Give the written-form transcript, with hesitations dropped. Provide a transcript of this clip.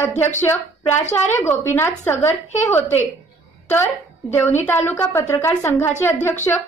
अध्यक्ष प्राचार्य गोपीनाथ सगर हे होते, तर देवणी तालुका पत्रकार संघाचे अध्यक्ष.